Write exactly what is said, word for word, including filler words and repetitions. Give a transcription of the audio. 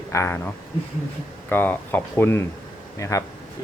R เนาะ ก็ขอบคุณนะครับ